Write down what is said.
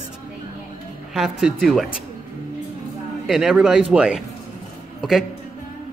Have to do it. In everybody's way. Okay?